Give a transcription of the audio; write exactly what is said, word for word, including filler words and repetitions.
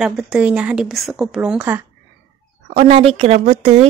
Bwtui nahadi bwswk kupulung wngkha. O narikra bwtui.